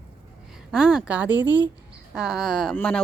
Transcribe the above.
కాదేది మన.